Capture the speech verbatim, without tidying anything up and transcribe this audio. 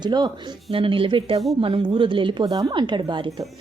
మధ్యలో నన్ను నిలబెట్టావు, మనం ఊరు వదిలి వెళ్ళిపోదాము అంటాడు భార్యతో.